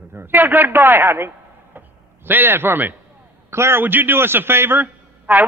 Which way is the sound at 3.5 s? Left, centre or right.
Right.